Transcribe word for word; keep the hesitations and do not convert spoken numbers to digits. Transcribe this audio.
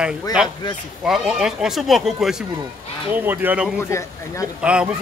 Woyɛ aggressive. Ɔsɛ mo akoko asi mu no. Wo mo deɛ na mo Koko deɛ, ɛnyɛ ade pa. Ah, mo.